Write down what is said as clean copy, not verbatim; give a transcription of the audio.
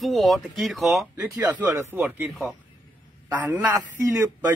သူအီၤတက့တခီ, လၢထံလာ်သူအီၤဒီးသူအီၤတက့တခီ, တၢ်နာ်သံလၢပ